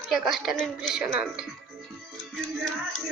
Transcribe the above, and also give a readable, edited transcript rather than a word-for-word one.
Y acá está lo impresionante.